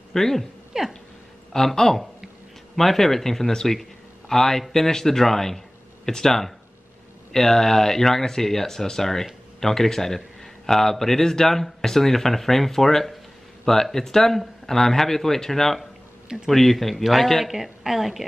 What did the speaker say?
Very good. Yeah. Oh, my favorite thing from this week, I finished the drawing. It's done. You're not going to see it yet, so sorry. Don't get excited. But it is done. I still need to find a frame for it, but it's done, and I'm happy with the way it turned out. What do you think? Do you like it? I like it. I like it.